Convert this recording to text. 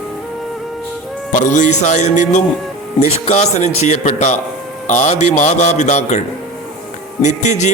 പറുദീസായിൽ നിന്നും നിഷ്കാസനം ചെയ്യപ്പെട്ട ആദ്യ മാതാപിതാക്കൾ.